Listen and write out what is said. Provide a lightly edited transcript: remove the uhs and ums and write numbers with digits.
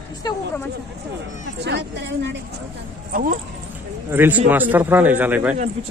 Reels मास्टारफ्रा नै जालायबाय।